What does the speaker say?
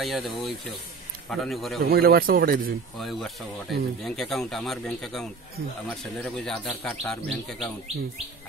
দেওয়া হয়েছে, পাঠানোর পরে ডকুমেন্টগুলো হোয়াটসঅ্যাপে পাঠিয়ে দিয়েছেন? ওই হোয়াটসঅ্যাপ পাঠাইছে। ব্যাংক অ্যাকাউন্ট, আমার ব্যাংক অ্যাকাউন্ট, আমার ছেলেরা কইছে আধার কার্ড, তার ব্যাংক অ্যাকাউন্ট।